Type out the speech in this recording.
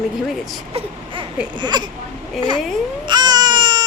আমি ঘেমে গেছি। এ।